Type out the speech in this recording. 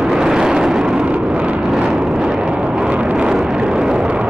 (no speech)